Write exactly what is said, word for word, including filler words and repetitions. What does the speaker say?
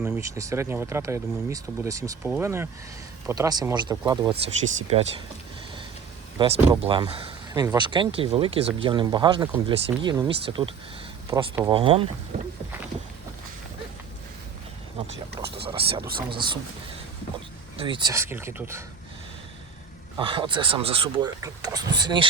Економічний. Середня витрата, я думаю, місто буде сім з половиною. По трасі можете вкладуватися в шість і п'ять без проблем. Він важкенький, великий, з об'ємним багажником для сім'ї. Ну, місця тут просто вагон. От я просто зараз сяду сам за собою. От, дивіться, скільки тут. А, оце сам за собою. Тут просто сильніше.